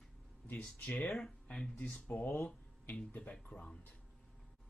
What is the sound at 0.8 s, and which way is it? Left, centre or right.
Speech, left.